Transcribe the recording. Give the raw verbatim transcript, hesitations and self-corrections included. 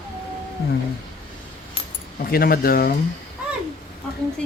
Hmm. Okay na, madam. Ay, akong.